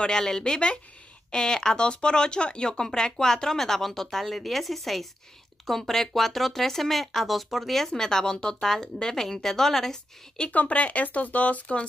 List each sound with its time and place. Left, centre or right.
0.0 s a woman's voice: centre
7.9 s a woman's voice: centre
10.5 s speech: left